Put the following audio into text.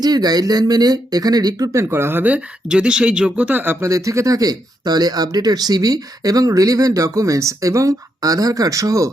Guideline মেনে এখানে recruitment করা হবে। যদি সেই যোগ্যতা আপনাদের থেকে থাকে, তাহলে আপডেটেড সিভি এবং রিলিভেন্ট ডকুমেন্টস এবং আধার কার্ড সহ।